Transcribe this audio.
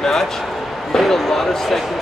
Match, you get a lot of second.